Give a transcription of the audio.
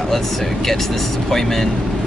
Let's get to this appointment.